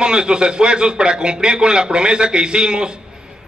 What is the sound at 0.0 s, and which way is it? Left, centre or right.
A man's voice, right.